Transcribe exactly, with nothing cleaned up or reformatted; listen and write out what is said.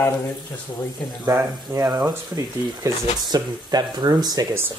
Out of it just leaking and That, yeah, that looks pretty deep because it's some, that broomstick is.